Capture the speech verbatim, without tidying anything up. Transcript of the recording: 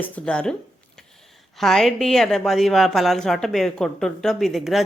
చేస్తున్నారు. హాయ్ అండి అన్న, మాది పలానా చోట మేము కొంటుంటాం మీ దగ్గర.